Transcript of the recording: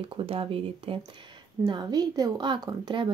Da vidite na videu. Ako vam treba.